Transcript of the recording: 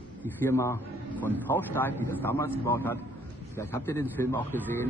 Die Firma von Frau Steib, die das damals gebaut hat. Vielleicht habt ihr den Film auch gesehen.